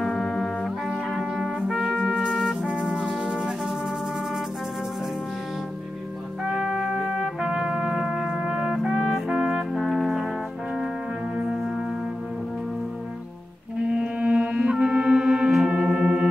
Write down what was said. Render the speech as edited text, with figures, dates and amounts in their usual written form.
(no speech)